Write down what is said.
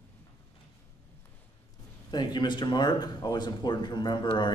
Thank you, Mr. Mark. Always important to remember our